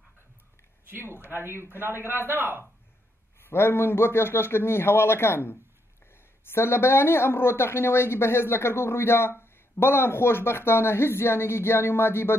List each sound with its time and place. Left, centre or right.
0.8 s speech: right
3.3 s speech: left